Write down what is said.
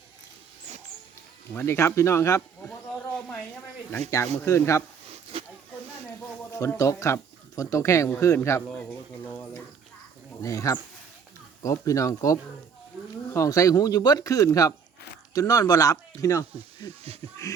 สวัสดีครับพี่น้องครับ หลังจากเมื่อคืนครับ ฝนตกครับ ฝนตกแห้งเมื่อคืนครับ นี่ครับ กบพี่น้องกบ ห้องใส่หูอยู่เบิดคืนครับ จนนอนบ่หลับพี่น้อง